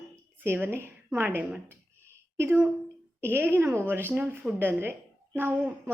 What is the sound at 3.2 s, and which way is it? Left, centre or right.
A woman's voice, right.